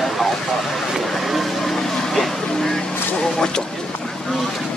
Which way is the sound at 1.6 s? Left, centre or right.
Centre.